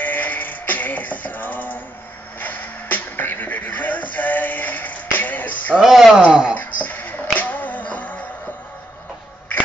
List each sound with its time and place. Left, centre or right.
0.0 s music: left
5.8 s speech: centre
6.5 s music: left